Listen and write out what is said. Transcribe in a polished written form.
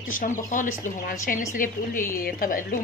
لمبة خالص لهم، علشان الناس اللي بتقول لي طب لهم.